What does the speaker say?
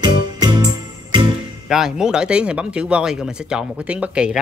Rồi muốn đổi tiếng thì bấm chữ voice rồi mình sẽ chọn một cái tiếng bất kỳ ra.